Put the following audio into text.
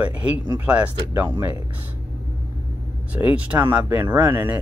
But heat and plastic don't mix. So each time I've been running it,